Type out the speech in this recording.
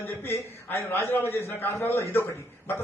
చెప్పి ఆయన రాజీనామా చేసిన కారణాల్లో ఇదొకటి. మత.